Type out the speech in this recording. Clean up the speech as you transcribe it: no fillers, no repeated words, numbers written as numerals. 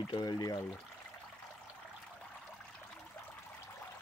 Del diablo.